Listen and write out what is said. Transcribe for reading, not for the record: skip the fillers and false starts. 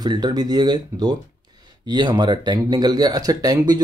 Filter भी दिए गए दो। ये हमारा टैंक निकल गया। अच्छा, टैंक भी जो